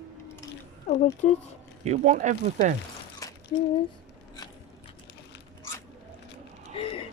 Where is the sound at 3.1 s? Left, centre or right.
Centre.